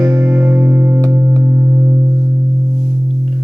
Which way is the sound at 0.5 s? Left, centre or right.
Right.